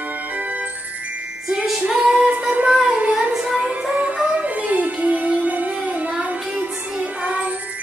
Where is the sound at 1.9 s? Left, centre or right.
Centre.